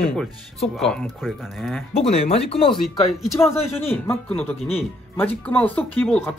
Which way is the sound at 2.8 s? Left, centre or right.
Centre.